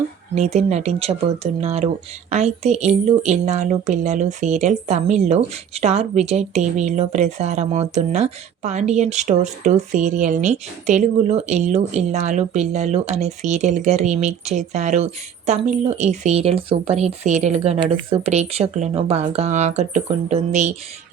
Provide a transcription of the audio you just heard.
నితిన్ నటించబోతున్నారు. అయితే ఇల్లు ఇల్లాలు పిల్లలు సీరియల్ తమిళ్లో స్టార్ విజయ్ టీవీలో ప్రసారమవుతున్న పాండియన్ స్టోర్స్ 2 సీరియల్ని తెలుగులో ఇల్లు ఇల్లాలు పిల్లలు అనే సీరియల్గా రీమేక్ చేశారు. తమిళ్లో ఈ serial super hit సీరియల్గా నడుస్తూ ప్రేక్షకులను బాగా ఆకట్టుకుంటుంది.